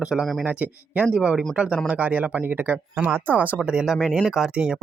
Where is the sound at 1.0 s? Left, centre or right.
Centre.